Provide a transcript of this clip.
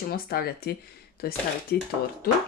Ćemo stavljati, to je staviti tortu.